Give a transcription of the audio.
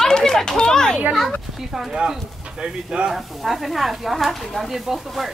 Not even a coin. She found it too. Half and half. You all have to. You all did both the work.